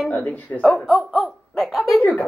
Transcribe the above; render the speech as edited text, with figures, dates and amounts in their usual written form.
I think she's going to Oh, oh, oh, they're coming.